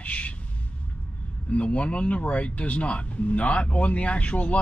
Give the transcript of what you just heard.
And the one on the right does not. Not on the actual light.